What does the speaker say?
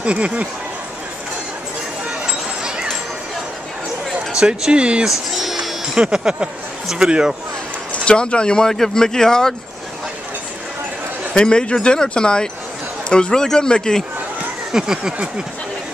Say cheese. It's a video. John John, you want to give Mickey a hug? He made your dinner tonight. It was really good, Mickey.